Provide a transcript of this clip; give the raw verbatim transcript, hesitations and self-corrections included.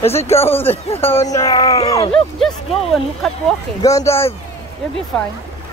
Is it cold? Oh no! Yeah, look, just go and keep walking. Go and dive. You'll be fine.